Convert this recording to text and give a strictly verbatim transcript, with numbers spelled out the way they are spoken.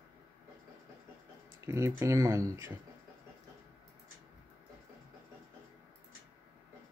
Не понимаю ничего.